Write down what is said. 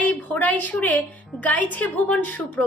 ভোরাই সুরে গাইছে ভুবন।